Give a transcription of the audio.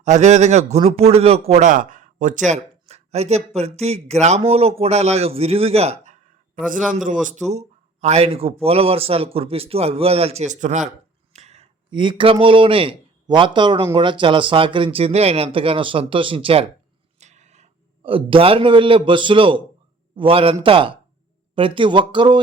అదేవిధంగా గునుపూడిలో కూడా వచ్చారు. అయితే ప్రతి గ్రామంలో కూడా అలాగ విరివిగా ప్రజలందరూ వస్తూ ఆయనకు పూల వర్షాలు కురిపిస్తూ అభివాదాలు చేస్తున్నారు. ఈ క్రమంలోనే వాతావరణం కూడా చాలా సహకరించింది. ఆయన ఎంతగానో సంతోషించారు. దారిన వెళ్ళే బస్సులో వారంతా ప్రతి ఒక్కరూ.